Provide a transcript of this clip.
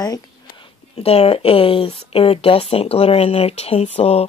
There is iridescent glitter in there, tinsel.